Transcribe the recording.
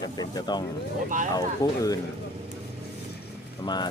จำเป็นจะต้องเอาคู่อื่น มา